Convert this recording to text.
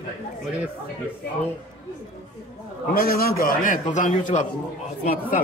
これです。この間なんかね、登山 YouTuber 集まってさ。